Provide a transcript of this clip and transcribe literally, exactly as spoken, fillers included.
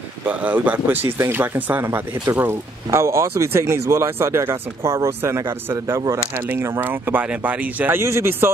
But uh, we about to push these things back inside. I'm about to hit the road. I will also be taking these wheel lights out there. I got some quad road set and I got a set of double road I had lingering around. Nobody didn't buy these yet. I usually be sold.